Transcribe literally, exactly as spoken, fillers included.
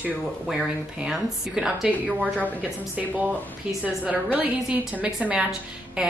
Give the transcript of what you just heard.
To wearing pants. You can update your wardrobe and get some staple pieces that are really easy to mix and match and